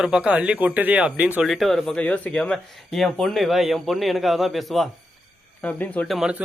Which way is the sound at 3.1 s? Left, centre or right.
Centre.